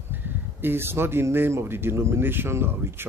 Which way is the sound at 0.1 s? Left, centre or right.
Right.